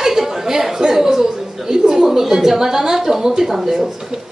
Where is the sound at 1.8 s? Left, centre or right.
Centre.